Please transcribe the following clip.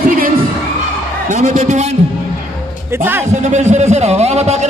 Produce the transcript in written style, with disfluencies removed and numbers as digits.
Seconds. Number 31. It's Pass to number 00. Oh, matake.